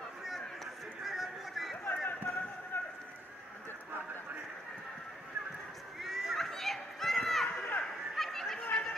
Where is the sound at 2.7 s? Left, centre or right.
Left.